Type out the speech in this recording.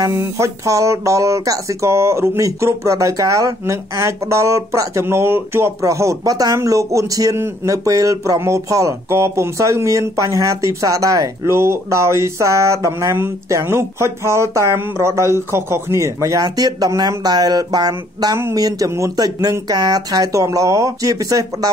នហុចផលដល់កសិកររូបនេះគ្រប់រដូវកាល និងអាចផ្ដល់ប្រាក់ចំណូលជាប់រហូត។ បើតាមលោកអ៊ុនឈៀន នៅពេលប្រមូលផលក៏ពុំសូវមានបញ្ហាទីផ្សារដែរលោក ដោយសារដំណាំទាំងនោះហុចផលតាមរដូវខុសៗគ្នា។ ម្យ៉ាងទៀត ដំណាំដែលបានដាំមានចំនួនតិច និងការថែទាំល្អ ជាពិសេសផ្ដោ